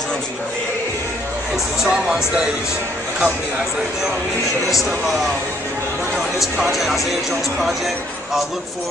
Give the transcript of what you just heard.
Drums in the band. You saw him on stage accompanying Isaiah. Now we're in the midst of working on his project, Isaiah Jones' project. Look for.